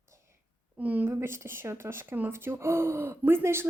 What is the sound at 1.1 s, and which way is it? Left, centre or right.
Speech, right.